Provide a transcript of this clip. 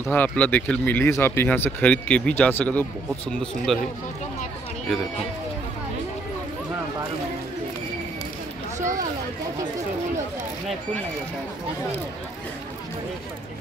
आप ला देखे ल मिलही, आप यहाँ से खरीद के भी जा सकते हो। बहुत सुंदर सुंदर है, ये देखो। हाँ, 12 महीने। शो वाला है क्या? कि इसमें फूल होता है? नहीं, फूल नहीं होता है।